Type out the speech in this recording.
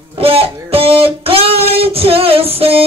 What they're going to say.